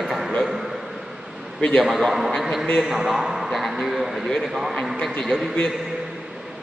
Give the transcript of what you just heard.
Càng lớn. Bây giờ mà gọi một anh thanh niên nào đó, chẳng hạn như ở dưới này có anh các chị giáo viên.